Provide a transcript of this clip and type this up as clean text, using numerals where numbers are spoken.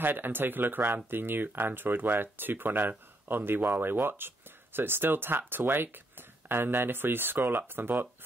Ahead and take a look around the new Android Wear 2.0 on the Huawei Watch. So it's still tap to wake, and then if we scroll up from